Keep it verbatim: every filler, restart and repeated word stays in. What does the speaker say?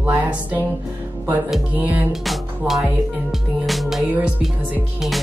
Lasting, but again, apply it in thin layers because it can.